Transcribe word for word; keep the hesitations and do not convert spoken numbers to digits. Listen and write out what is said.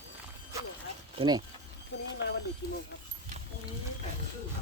ตัวนี้ พรุ่งนี้มาวันหยุดกี่โมงครับ พรุ่งนี้แปดโมงครึ่งครับ